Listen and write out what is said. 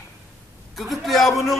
Gıdıklı'ya abone.